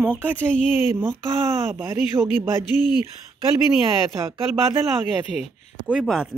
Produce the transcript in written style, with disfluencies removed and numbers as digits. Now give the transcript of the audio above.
मौका चाहिए, मौका। बारिश होगी बाजी। कल भी नहीं आया था, कल बादल आ गए थे। कोई बात नहीं।